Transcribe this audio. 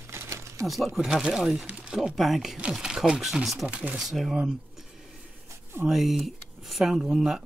As luck would have it, I got a bag of cogs and stuff here, so I found one that